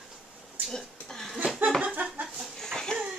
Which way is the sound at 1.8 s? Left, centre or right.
Right.